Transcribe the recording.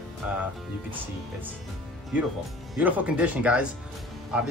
You can see it's beautiful, beautiful condition, guys.